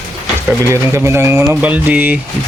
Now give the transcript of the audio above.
Kabili rin kami ng ano, balde.